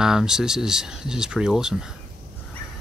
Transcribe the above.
So this is pretty awesome.